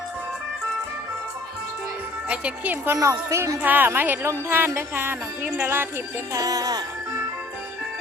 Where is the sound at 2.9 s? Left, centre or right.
Right.